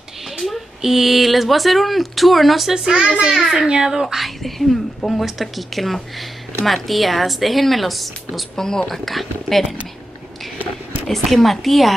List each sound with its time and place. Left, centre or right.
0.4 s speech: centre
2.7 s a child's voice: centre
3.3 s speech: centre
3.6 s speech: centre
4.0 s speech: centre
8.5 s speech: centre
11.1 s speech: centre